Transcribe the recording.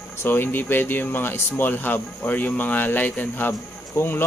So hindi pwede yung mga small hub or yung mga light and hub. Kung